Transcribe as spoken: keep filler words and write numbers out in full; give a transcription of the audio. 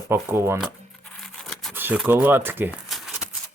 Запаковано в шоколадки.